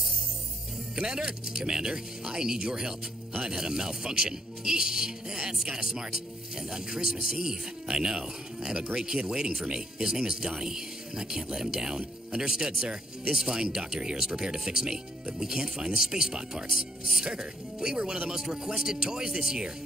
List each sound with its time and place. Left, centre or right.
0.9 s speech: right